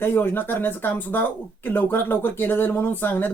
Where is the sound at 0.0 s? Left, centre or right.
Left.